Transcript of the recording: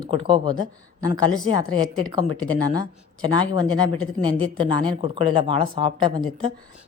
ಕುಟ್ಕೋಬೋದು. ನಾನು ಕಲಸಿ ಆ ಥರ ಎತ್ತಿಟ್ಕೊಂಡ್ಬಿಟ್ಟಿದ್ದೆ ನಾನು. ಚೆನ್ನಾಗಿ ಒಂದಿನ ಬಿಟ್ಟಿದ್ದಕ್ಕೆ ನೆಂದಿತ್ತು, ನಾನೇನು ಕುಟ್ಕೊಳ್ಳಿಲ್ಲ, ಭಾಳ ಸಾಫ್ಟಾಗಿ ಬಂದಿತ್ತು.